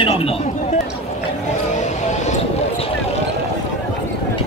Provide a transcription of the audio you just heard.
Phenomenal.